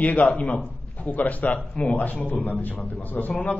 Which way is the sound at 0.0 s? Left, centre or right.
Left.